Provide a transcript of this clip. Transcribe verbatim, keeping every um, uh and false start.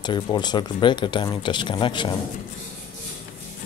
Three pole circuit breaker timing test connection.